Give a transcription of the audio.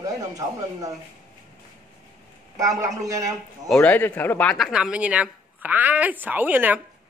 Đế nôm sổm lên 35 luôn nha anh em. Bộ đế sổ là 3 tấc 5 đó nha anh em, khá sổ nha anh em.